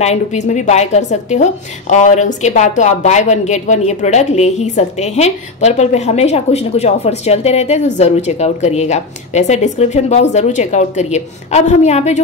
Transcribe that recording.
Rupees में भी bye कर सकते हो और उसके बाद तो आप by one get one ये प्रोडक्ट ले ही सकते हैं। पर्पल पे हमेशा कुछ ना कुछ ऑफर्स चलते रहते हैं, तो ज़रूर चेकआउट करिएगा। वैसे डिस्क्रिप्शन बॉक्स ज़रूर चेकआउट करिए। अब हम यहाँ पे जो